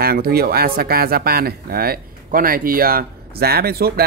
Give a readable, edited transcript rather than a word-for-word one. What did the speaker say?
Hàng của thương hiệu Asaka Japan này. Đấy. Con này thì giá bên shop đang.